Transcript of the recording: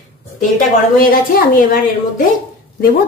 তেলটা গরম হয়ে গেছে, আমি এবার এর মধ্যে দেব।